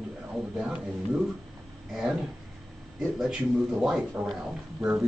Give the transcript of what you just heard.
Hold it down and you move, and it lets you move the light around wherever.